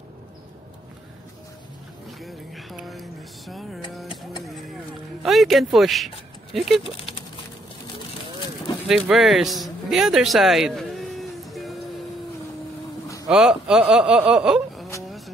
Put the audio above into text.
Oh, you can push. You can reverse. The other side. Oh.